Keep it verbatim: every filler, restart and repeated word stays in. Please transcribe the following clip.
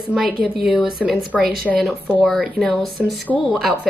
This might give you some inspiration for, you know, some school outfits.